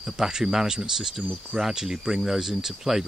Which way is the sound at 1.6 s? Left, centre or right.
Centre.